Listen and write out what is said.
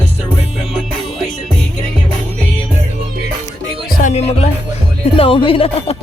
ಸಾನ್ವಿ ಮಗಳ ನವಮಿನ.